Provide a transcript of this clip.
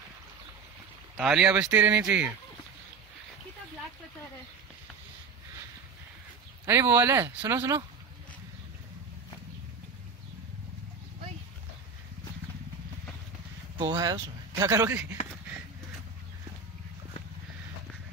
तालियां बजती रहनी चाहिए। कितना ब्लैक पत्थर है। अरे वो वाला है, सुनो सुनो। पोहा है उसमें, क्या करोगे?